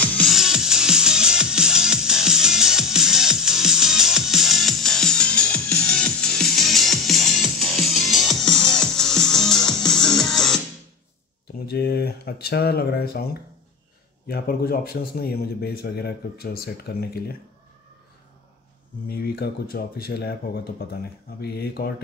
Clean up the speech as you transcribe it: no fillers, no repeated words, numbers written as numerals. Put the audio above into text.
तो मुझे अच्छा लग रहा है साउंड। यहाँ पर कुछ ऑप्शंस नहीं है मुझे बेस वगैरह कुछ सेट करने के लिए। मीवी का कुछ ऑफिशियल ऐप होगा तो पता नहीं। अभी एक और।